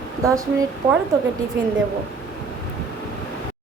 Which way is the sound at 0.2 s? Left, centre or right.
Centre.